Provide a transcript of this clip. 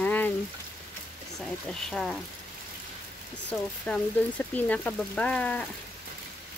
Ayan. So, ito siya. So, from dun sa pinakababa.